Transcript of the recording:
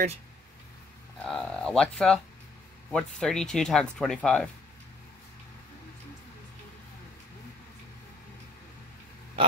Alexa, what's 32 times 25? 32 times 45 is 1,440.